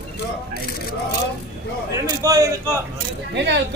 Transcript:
اعمل باي لقاء هنا.